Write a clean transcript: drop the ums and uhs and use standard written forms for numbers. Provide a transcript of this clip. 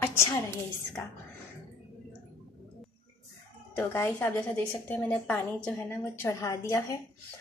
अच्छा रहे इसका। तो गाइस आप जैसा देख सकते हैं मैंने पानी जो है ना वो चढ़ा दिया है।